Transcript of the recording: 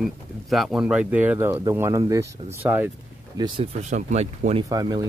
That one right there, the one on this side, listed for something like $25 million.